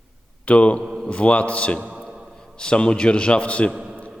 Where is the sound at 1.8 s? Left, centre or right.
Right.